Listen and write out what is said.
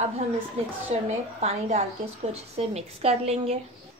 अब हम इस मिक्सचर में पानी डाल के इसको अच्छे से मिक्स कर लेंगे।